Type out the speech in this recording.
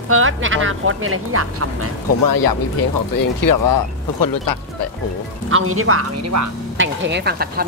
เพิร์ธในอนาคตมีอะไรที่อยากทำไหม ผมอะอยากมีเพลงของตัวเองที่แบบว่าทุกคนรู้จักแต่หู เอางี้ดีกว่า เอางี้ดีกว่า แต่งเพลงให้ฟังสักท่อน